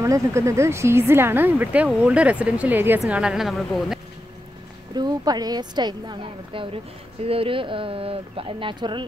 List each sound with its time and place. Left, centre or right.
0.0 s speech: centre
4.9 s a woman's voice: centre